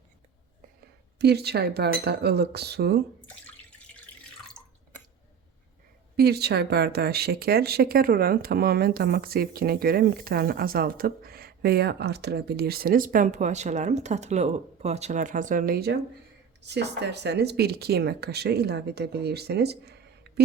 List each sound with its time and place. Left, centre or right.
1.2 s speech: right
6.1 s speech: right